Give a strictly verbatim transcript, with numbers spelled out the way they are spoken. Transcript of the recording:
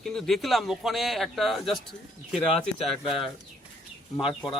কিন্তু দেখলাম ওখানে একটা জাস্ট ঘেরা আছে, একটা মার্ক করা।